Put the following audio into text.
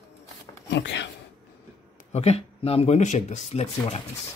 Okay, now I'm going to shake this. Let's see what happens.